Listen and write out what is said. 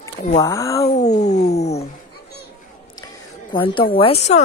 ¡Guau! ¡Cuántos huesos!